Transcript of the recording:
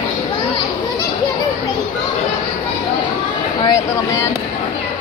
All right, little man.